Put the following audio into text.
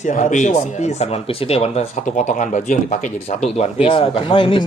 Ya, harusnya One Piece. Ya. Bukan One Piece itu ya, One Piece satu potongan baju yang dipakai jadi satu itu One Piece. Ya, bukan cuma ini.